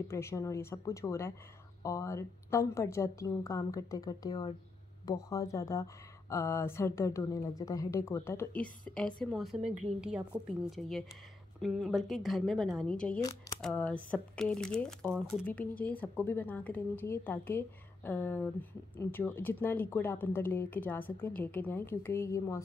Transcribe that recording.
Depression और ये सब कुछ हो रहा है और तंग पड़ जाती हूँ काम करते करते और बहुत ज़्यादा सर दर्द होने लग जाता है, हेडेक होता है। तो इस ऐसे मौसम में ग्रीन टी आपको पीनी चाहिए, बल्कि घर में बनानी चाहिए सबके लिए और ख़ुद भी पीनी चाहिए, सबको भी बना के देनी चाहिए, ताकि जो जितना लिक्विड आप अंदर लेके जा सकते हैं लेके जाएं, क्योंकि ये मौसम।